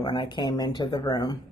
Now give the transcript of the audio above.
When I came into the room.